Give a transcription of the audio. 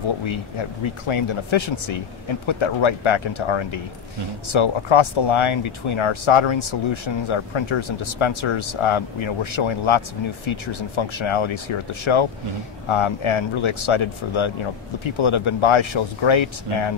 What we have reclaimed in efficiency and put that right back into R&D. So across the line between our soldering solutions, our printers and dispensers, we're showing lots of new features and functionalities here at the show, and really excited for the people that have been by. Show's great, and